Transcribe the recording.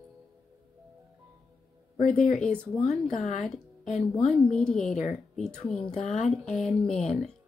For there is one God and one mediator between God and men,